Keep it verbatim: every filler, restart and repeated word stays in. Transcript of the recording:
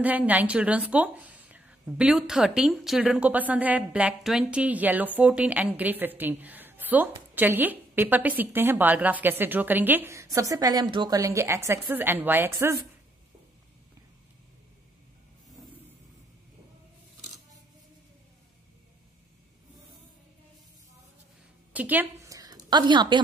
है nine children's को, blue thirteen children को पसंद है, black twenty, yellow fourteen and grey fifteen. So चलिए पेपर पे सीखते हैं बार ग्राफ कैसे ड्रॉ करेंगे। सबसे पहले हम ड्रॉ कर लेंगे X axis and Y axis. ठीक है, अब यहाँ पे।